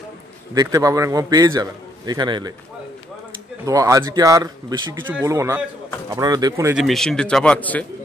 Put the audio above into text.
দেখতে পাবেন এবং পেয়ে যাবেন এখানে এলে। তো আজকে আর বেশি কিছু বলবো না, আপনারা দেখুন এই যে মেশিনটি চাপাচ্ছে।